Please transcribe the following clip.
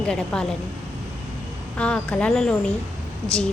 గడపాలని. ఆ కలలలోని.